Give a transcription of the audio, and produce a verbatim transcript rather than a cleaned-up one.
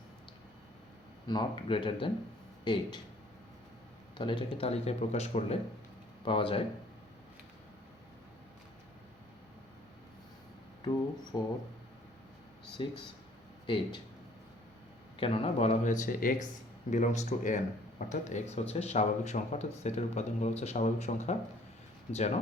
Not greater than eight. তাহলে এটাকে তালিকায় প্রকাশ করলে পাওয়া যায় two four six eight, কেননা বলা হয়েছে x belongs to N, অর্থাৎ এক্স হচ্ছে স্বাভাবিক সংখ্যা, অর্থাৎ সেটের উপাদানগুলো হচ্ছে স্বাভাবিক সংখ্যা, যেন।